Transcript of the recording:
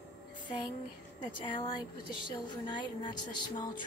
thing that's allied with the Silver Knight, and that's the small.